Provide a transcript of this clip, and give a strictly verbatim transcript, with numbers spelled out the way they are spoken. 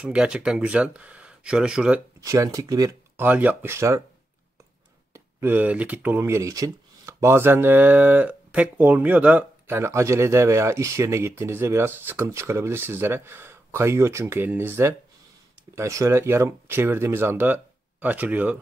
Gerçekten güzel. Şöyle şurada çentikli bir hal yapmışlar. E, likit dolum yeri için. Bazen e, pek olmuyor da yani acelede veya iş yerine gittiğinizde biraz sıkıntı çıkarabilir sizlere. Kayıyor çünkü elinizde. Yani şöyle yarım çevirdiğimiz anda açılıyor.